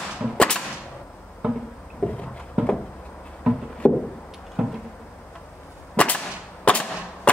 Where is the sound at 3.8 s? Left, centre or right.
Left.